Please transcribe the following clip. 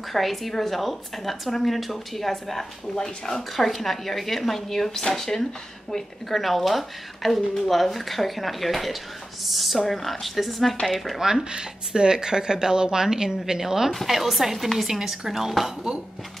Crazy results, and that's what I'm going to talk to you guys about later. Coconut yogurt, my new obsession with granola. I love coconut yogurt so much. This is my favorite one. It's the Cocobella one in vanilla. I also have been using this granola. Ooh.